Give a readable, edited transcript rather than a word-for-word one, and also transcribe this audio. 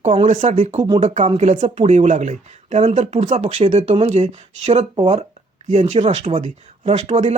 काँग्रेससाठी खूप मोठं काम केल्याचं पुढे येऊ लागलं आहे. त्यानंतर पुढचा पक्ष येतोय तो म्हणजे शरद पवार यांची राष्ट्रवादी. राष्ट्रवादीला.